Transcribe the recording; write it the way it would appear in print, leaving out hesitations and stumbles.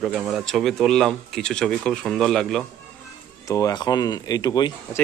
Camera ছবি তুললাম, কিছু ছবি খুব সুন্দর লাগলো। তো এখন এইটুকুই। আচ্ছা।